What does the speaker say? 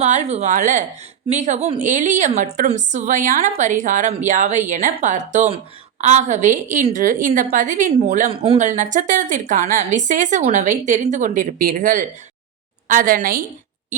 வாழ்வு வாழ மிகவும் எளிய மற்றும் சுவையான பரிகாரம் யாவை என பார்த்தோம். ஆகவே இன்று இந்த பதிவின் மூலம் உங்கள் நட்சத்திரத்திற்கான விசேஷ உணவை தெரிந்து கொண்டிருப்பீர்கள். அதனை.